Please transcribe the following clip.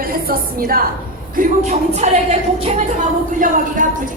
했었습니다. 그리고 경찰에게 폭행을 당하고 끌려가기가.